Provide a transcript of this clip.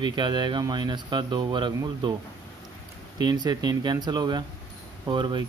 भी क्या आ जाएगा, माइनस का 2 वर्गमूल 2। 3 से 3 कैंसिल हो गया और भाई।